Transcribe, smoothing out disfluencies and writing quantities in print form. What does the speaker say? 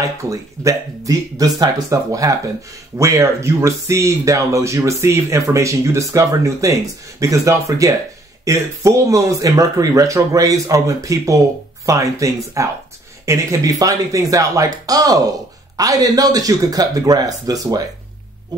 Likely that this type of stuff will happen where you receive downloads, you receive information, you discover new things. Because don't forget, full moons and Mercury retrogrades are when people find things out. And it can be finding things out like, oh, I didn't know that you could cut the grass this way.